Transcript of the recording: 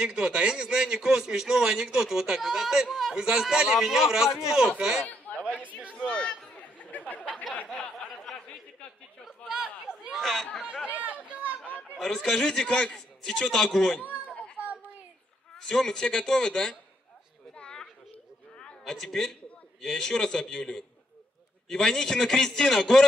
Анекдот, а я не знаю никакого смешного анекдота. Вот так, вы застали меня врасплох, а? Давай не смешной. Расскажите, как течет вода. А расскажите, как течет огонь. Все, мы все готовы, да? А теперь я еще раз объявлю. Иванихина Кристина, город.